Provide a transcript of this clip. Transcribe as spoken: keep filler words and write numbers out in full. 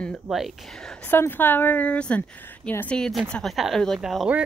like sunflowers and, you know, seeds and stuff like that. I was like, that'll work.